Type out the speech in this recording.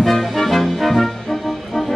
(no speech)